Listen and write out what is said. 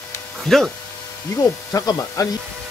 그냥 이거 잠깐만. 아니.